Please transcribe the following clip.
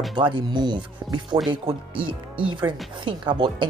Body move before they could even think about